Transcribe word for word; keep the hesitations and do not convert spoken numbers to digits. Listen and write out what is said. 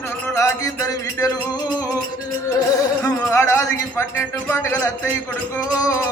నాకిద్దరు బిడ్డలు, ఆడాదికి పన్నెండు పండుగలు అత్తయ్య కొడుకు.